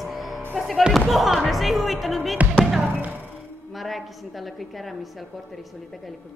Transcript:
Kas see ka oli kohane, see ei huvitanud mitte kedagi. Ma rääkisin talle kõik ära, mis seal korteris oli tegelikult.